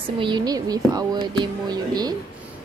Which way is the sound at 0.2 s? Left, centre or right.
Centre.